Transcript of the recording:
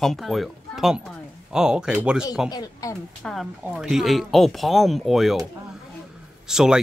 Pump oil. Pump. Oil. Oh, okay. What is pump? P-A-L-M, palm oil. P-A. Oh, palm oil. So like.